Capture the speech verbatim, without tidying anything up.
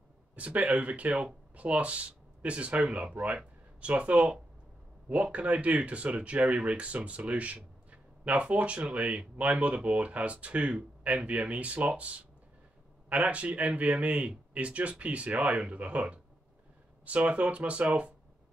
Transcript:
It's a bit overkill, plus this is Homelab, right? So I thought, what can I do to sort of jerry-rig some solution? Now, fortunately, my motherboard has two N V M E slots, and actually N V M E is just P C I under the hood. So I thought to myself,